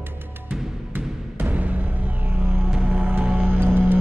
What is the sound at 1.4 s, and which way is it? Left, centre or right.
Music, right.